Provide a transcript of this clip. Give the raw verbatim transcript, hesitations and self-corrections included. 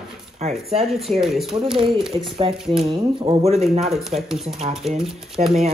All right, Sagittarius, what are they expecting or what are they not expecting to happen that may